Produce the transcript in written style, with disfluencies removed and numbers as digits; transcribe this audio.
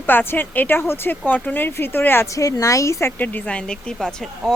পাচ্ছেন এটা হচ্ছে কটনের ভিতরে আছে, নাইস একটা ডিজাইন দেখতেই পাচ্ছেন।